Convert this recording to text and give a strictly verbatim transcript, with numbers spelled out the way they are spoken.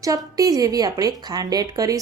ચપટી જેવી આપણે ખાંડ એડ કરીશું.